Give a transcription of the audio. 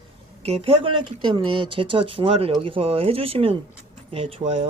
이렇게 팩을 했기 때문에 재차 중화를 여기서 해주시면 좋아요.